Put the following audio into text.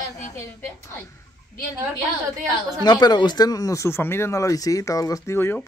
Tiene que limpiar. Ay, bien limpiado. No, pero usted, no, su familia no la visita o algo así, digo yo.